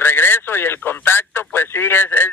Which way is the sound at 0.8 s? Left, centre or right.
Left.